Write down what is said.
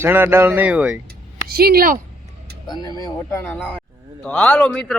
ચણા દાળ નહીં હોય. સિંગ લાવ. તને મેં વટાણા લાવવા. તો હાલો મિત્ર.